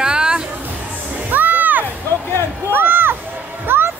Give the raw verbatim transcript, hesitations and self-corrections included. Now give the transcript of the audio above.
Push! Go, Ken! Push! Don't.